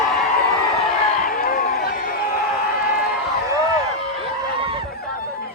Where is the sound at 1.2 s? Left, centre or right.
Left.